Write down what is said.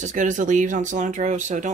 As good as the leaves on cilantro, so don't